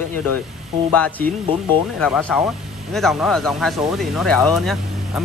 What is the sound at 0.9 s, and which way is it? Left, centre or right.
Speech, centre.